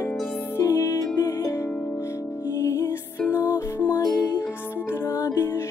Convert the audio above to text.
Себе. И снов моих с утра.